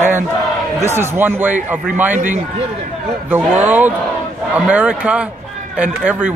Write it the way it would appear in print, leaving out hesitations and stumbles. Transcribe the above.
And this is one way of reminding the world, America, and everyone.